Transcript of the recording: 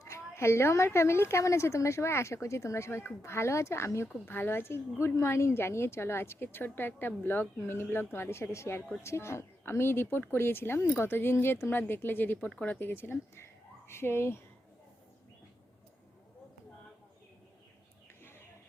Hello আমার family, কেমন আছো তোমরা সবাই? আশা করছি তোমরা সবাই খুব ভালো আছো, আমিও খুব ভালো আছি। গুড মর্নিং জানিয়ে চলো আজকে ছোট্ট একটা blog, mini blog তোমাদের সাথে শেয়ার করছি। আমি রিপোর্ট করিয়েছিলাম গতদিন, যে তোমরা দেখলে যে রিপোর্ট করাতে গেছিলাম, সেই।